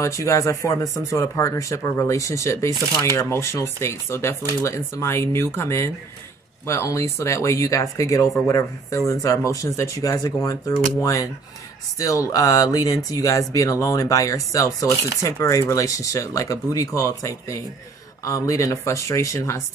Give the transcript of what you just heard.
But you guys are forming some sort of partnership or relationship based upon your emotional state. So definitely letting somebody new come in, but only so that way you guys could get over whatever feelings or emotions that you guys are going through. One, still leading to you guys being alone and by yourself. So it's a temporary relationship, like a booty call type thing, leading to frustration, hostility.